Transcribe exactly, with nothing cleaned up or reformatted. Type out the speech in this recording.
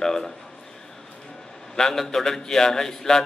நாங்கள் தொடர்ச்சியாக இஸ்லாத்.